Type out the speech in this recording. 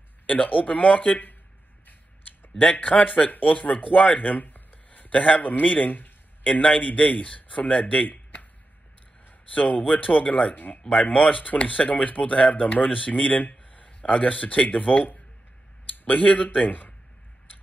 In the open market, that contract also required him to have a meeting in 90 days from that date. So we're talking like by March 22nd, we're supposed to have the emergency meeting, I guess, to take the vote. But here's the thing.